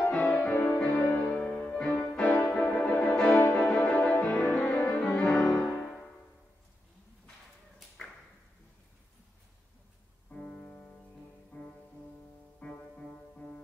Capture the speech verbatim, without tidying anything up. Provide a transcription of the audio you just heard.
(no speech)